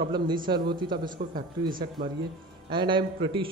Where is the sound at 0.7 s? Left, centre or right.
Centre.